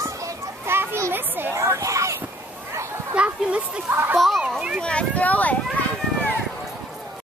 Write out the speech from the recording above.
Dad, if you miss it. Dad, if you miss the ball when I throw it.